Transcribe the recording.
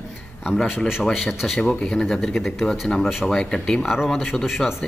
আমরা আসলে সবাই স্বেচ্ছাসেবক, এখানে যাদেরকে দেখতে পাচ্ছেন আমরা সবাই একটা টিম, আরও আমাদের সদস্য আছে।